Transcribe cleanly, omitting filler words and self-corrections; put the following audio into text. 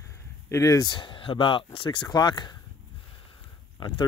It is about 6 o'clock on